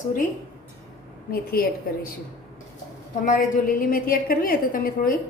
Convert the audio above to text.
કસૂરી મેથી એડ કરીશું. તમારે જો લીલી મેથી એડ કરવી હોય તો તમે થોડી.